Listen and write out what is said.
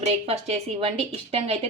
Breakfast చేసి ఇవ్వండి, ఇష్టంగా అయితే.